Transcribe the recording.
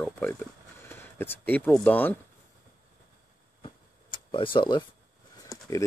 Pipe. It's April Dawn by Sutliff. It